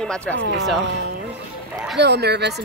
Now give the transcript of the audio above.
Mutts Rescue, so. A little nervous.